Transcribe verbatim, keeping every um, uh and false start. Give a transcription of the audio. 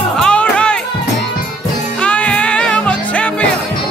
All right. I am a champion.